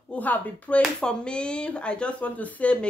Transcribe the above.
Who have been praying for me. I just want to say, may